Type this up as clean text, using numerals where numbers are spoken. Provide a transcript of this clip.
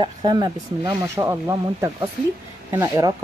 خامة بسم الله ما شاء الله، منتج أصلي. هنا إراقة.